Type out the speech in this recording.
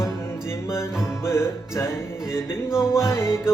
ที่มันเบิดใจ ดึงเอาไว้ก็